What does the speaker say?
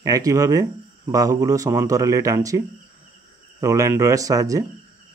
একইভাবে বাহুগুলো সমান্তরালে টানছি রোল অ্যান্ড ড্রয়ের সাহায্যে।